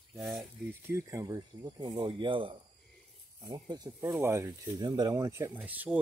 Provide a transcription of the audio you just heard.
that these cucumbers are looking a little yellow. I want to put some fertilizer to them, but I want to check my soil.